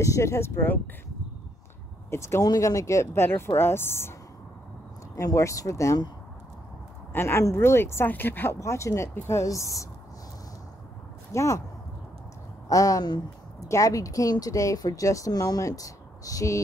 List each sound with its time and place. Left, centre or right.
0.0 s speech: left
2.0 s speech: left
2.4 s speech: left
5.1 s speech: left
7.1 s speech: left
8.5 s speech: left
11.3 s speech: left
12.6 s speech: left